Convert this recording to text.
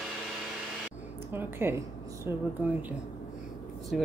Okay, so we're going to see what